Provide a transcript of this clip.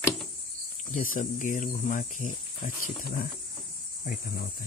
ये सब गियर घुमा के अच्छी तरह बैठाना होता है।